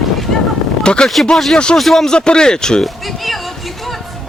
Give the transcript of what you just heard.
Так а хіба ж я щось вам заперечую? Дебіл, от іди отсюда.